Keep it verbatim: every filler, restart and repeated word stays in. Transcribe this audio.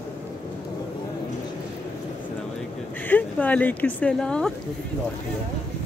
Selamünaleyküm. Ve aleykümselam.